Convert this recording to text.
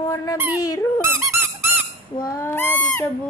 Warna biru. Wah, bisa.